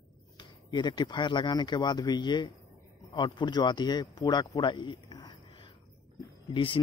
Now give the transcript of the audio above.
ये रेक्टिफायर लगाने के बाद भी ये आउटपुट जो आती है पूरा का पूरा डीसी।